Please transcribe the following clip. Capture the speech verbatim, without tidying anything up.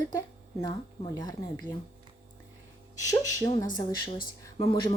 На молярний об'єм. Що ще у нас залишилось? Ми можемо